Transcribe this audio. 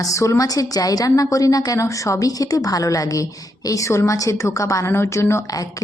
শোল মাছের যাই রান্না করি না কেন সবই খেতে ভালো লাগে। এই শোল মাছের ধোকা বানানোর জন্য 1